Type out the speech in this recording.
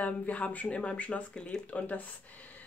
Wir haben schon immer im Schloss gelebt und das